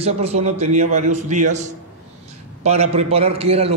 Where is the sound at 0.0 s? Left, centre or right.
Centre.